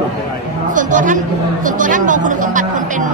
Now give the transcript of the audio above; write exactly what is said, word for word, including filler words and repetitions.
ส่วนตัวท่านส่วนตัวท่านมองคุณสมบัติคนเป็น